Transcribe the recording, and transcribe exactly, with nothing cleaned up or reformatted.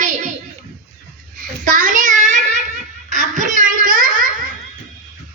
पावणे आठ अपूर्णांक.